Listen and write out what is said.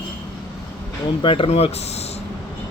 Om pattern works.